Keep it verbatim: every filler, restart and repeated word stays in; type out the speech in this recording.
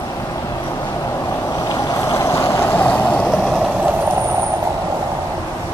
(no speech)